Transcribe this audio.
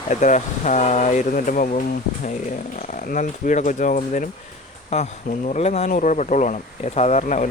എത്ര 250, എന്നാലും സ്പീഡൊക്കെ വെച്ച് നോക്കുമ്പോഴത്തേനും 300 അല്ലെങ്കിൽ 400 രൂപ പെട്രോൾ വേണം സാധാരണ.